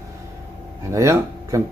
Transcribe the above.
هنايا.